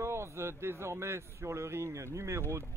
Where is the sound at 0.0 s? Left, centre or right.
Right.